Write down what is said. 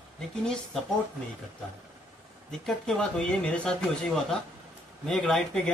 लेकिन ये सपोर्ट नहीं करता है। दिक्कत की बात हुई है, मेरे साथ भी वैसे ही हुआ था। मैं एक राइड पे गया।